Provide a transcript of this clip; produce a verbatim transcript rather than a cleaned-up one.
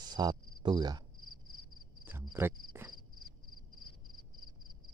Satu ya, jangkrik.